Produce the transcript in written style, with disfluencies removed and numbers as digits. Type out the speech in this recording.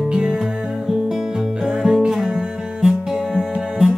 Again and again and again.